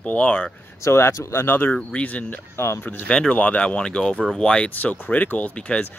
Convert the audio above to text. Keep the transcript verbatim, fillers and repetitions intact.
Are. So that's another reason um, for this vendor law that I want to go over, why it's so critical, is because